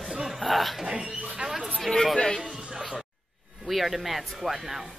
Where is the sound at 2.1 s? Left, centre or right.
Left.